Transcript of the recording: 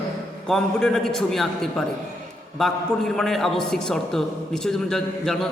Computer নাকি ছবি আঁকতে পারে। বাক্য নির্মাণের আবশ্যিক শর্ত নিশ্চয়ই তোমরা জানো।